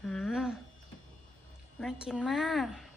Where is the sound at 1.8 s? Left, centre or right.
Centre.